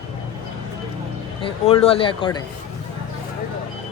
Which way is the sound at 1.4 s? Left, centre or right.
Centre.